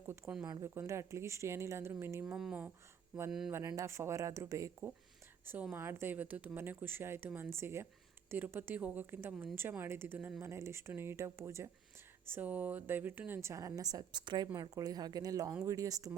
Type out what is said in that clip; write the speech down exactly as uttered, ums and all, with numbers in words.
ಕೂತ್ಕೊಂಡು ಮಾಡಬೇಕು ಅಂದರೆ ಅಟ್ಲೀಸ್ಟ್ ಏನಿಲ್ಲ ಅಂದರೂ minimum one one and half hour ಆದರೂ ಬೇಕು. ಸೊ ಮಾಡಿದೆ ಇವತ್ತು, ತುಂಬಾ ಖುಷಿ ಆಯಿತು ಮನಸ್ಸಿಗೆ. ತಿರುಪತಿ ಹೋಗೋಕ್ಕಿಂತ ಮುಂಚೆ ಮಾಡಿದ್ದಿದ್ದು ನನ್ನ ಮನೇಲಿ ಇಷ್ಟು ನೀಟಾಗಿ ಪೂಜೆ. ಸೊ ದಯವಿಟ್ಟು ನನ್ನ ಚಾನಲ್ನ ಸಬ್ಸ್ಕ್ರೈಬ್ ಮಾಡ್ಕೊಳ್ಳಿ. ಹಾಗೆಯೇ ಲಾಂಗ್ ವೀಡಿಯೋಸ್ ತುಂಬ.